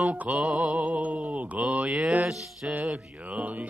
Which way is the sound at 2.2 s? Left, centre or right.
Centre.